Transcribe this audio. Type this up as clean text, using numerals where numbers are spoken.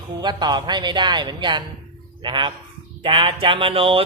ครูก็ตอบให้ไม่ได้เหมือนกันนะครับ จะมโน